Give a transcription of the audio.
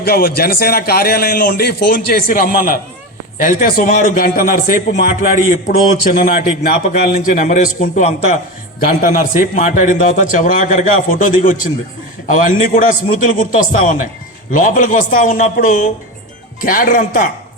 జనసేన కార్యాలయంలో ఉండి ఫోన్ చేసి రమ్మన్నారు. వెళ్తే సుమారు గంటన్నర సేపు మాట్లాడి ఎప్పుడో చిన్ననాటి జ్ఞాపకాల నుంచి నెమరేసుకుంటూ అంతా గంటన్నర సేపు మాట్లాడిన తర్వాత చివరాఖరిగా ఫోటో దిగి వచ్చింది. అవన్నీ కూడా స్మృతులు గుర్తొస్తా ఉన్నాయి. లోపలికి వస్తూ ఉన్నప్పుడు క్యాడర్ అంతా